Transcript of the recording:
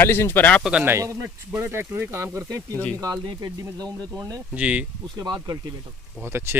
40 inch पर है आपका गन्ना ये। अपने बड़े ट्रैक्टर से काम करते हैं, टीलर निकाल दें, पेडी में उमरे तोड़ने जी, उसके बाद कल्टीवेटर। बहुत अच्छे।